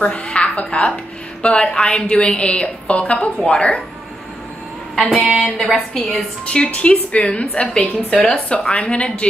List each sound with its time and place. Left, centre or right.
0.0 s a woman's voice: left
4.9 s a sound: centre
5.6 s a woman's voice: centre
6.1 s a woman's voice: left